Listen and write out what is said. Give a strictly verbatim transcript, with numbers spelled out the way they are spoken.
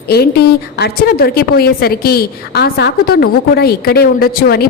ఏంటి, అర్చన దొరికిపోయేసరికి ఆ సాకుతో నువ్వు కూడా ఇక్కడే ఉండొచ్చు అని.